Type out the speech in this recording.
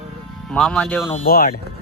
મામાદેવનું board.